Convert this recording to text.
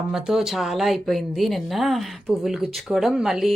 అమ్మతో చాలా అయిపోయింది నిన్న పువ్వులు గుచ్చుకోవడం. మళ్ళీ.